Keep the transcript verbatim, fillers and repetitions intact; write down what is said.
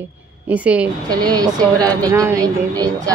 इसे चलिए इसे पकौड़ा बनाने के लिए हमने। बनाएंगे तो।